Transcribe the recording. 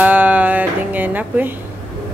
Dengan apa eh?